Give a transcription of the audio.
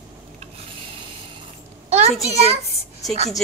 Çekici. Çekici.